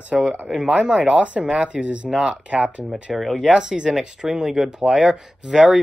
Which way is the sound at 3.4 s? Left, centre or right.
Right.